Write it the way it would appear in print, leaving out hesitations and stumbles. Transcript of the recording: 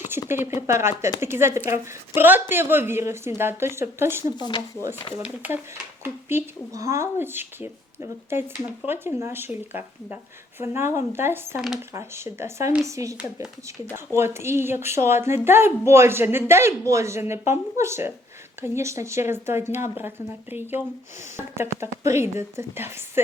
Чотири препарати. Такі, знаєте, прям противовірусні, да, то, щоб точно помогло. Вам рецепт купіть у Галочки в аптеці напротив нашої лікарні. Да. Вона вам дасть саме краще, да, самі свіжі таблеточки. Да. От, і якщо, не дай Боже, не дай Боже, не поможе, звісно, через 2 дня обратно на прийом. Так, прийдете, та все.